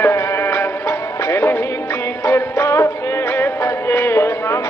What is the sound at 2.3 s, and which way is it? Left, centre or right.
Music, left.